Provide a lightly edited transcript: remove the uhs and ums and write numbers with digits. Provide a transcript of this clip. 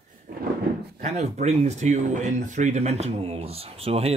Kind of brings to you in three dimensionals. So here.